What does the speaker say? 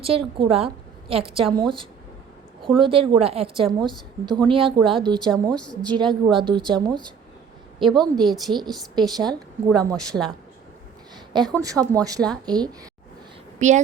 গুঁড়া 1 চামচ, হলুদের গুঁড়া 1 চামচ, ধনিয়া গুঁড়া 2 চামচ, জিরা গুঁড়া 2 চামচ এবং দিয়েছি স্পেশাল গুঁড়া মশলা। এখন সব মশলা এই পেঁয়াজ।